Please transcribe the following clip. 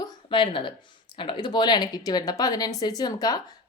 വരുന്നത്. കണ്ടോ, ഇതുപോലെയാണ് കിറ്റ് വരുന്നത്. അപ്പോൾ അതിനനുസരിച്ച് നമുക്ക് ആ